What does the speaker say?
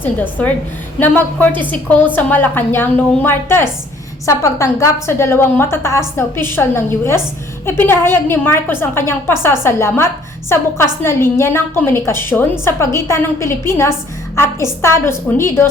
III na mag-courtesy call sa Malacanang noong Martes. Sa pagtanggap sa dalawang matataas na opisyal ng US, ipinahayag ni Marcos ang kanyang pasasalamat sa bukas na linya ng komunikasyon sa pagitan ng Pilipinas at Estados Unidos.